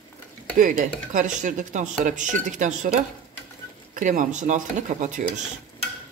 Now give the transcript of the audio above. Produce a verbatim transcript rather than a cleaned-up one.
Böyle karıştırdıktan sonra, pişirdikten sonra kremamızın altını kapatıyoruz.